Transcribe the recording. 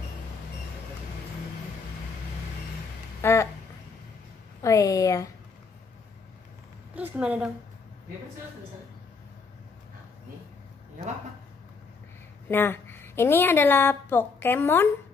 Oh iya. Terus gimana dong? Nah, ini adalah Pokemon.